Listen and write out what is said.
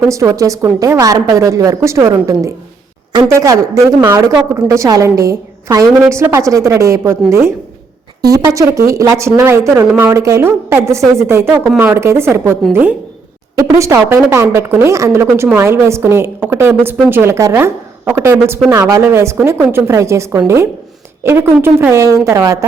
Store చేసుకుంటే వారం 10 రోజుల వరకు స్టోర్ ఉంటుంది. అంతేకాదు దీనికి మామిడికాయ ఒకటి ఉంటే చాలండి, 5 మినిట్స్లో పచ్చడి అయితే రెడీ అయిపోతుంది. ఈ పచ్చడికి ఇలా చిన్నవైతే 2 మామిడికాయలు, పెద్ద సైజు అయితే ఒక మామిడికాయ అయితే సరిపోతుంది. ఇప్పుడు స్టవ్ పైన ప్యాన్ పెట్టుకుని అందులో కొంచెం ఆయిల్ వేసుకుని 1 టేబుల్ స్పూన్ జీలకర్ర, 1 టేబుల్ స్పూన్ ఆవాలు వేసుకుని కొంచెం ఫ్రై చేసుకోండి. ఇవి కొంచెం ఫ్రై అయిన తర్వాత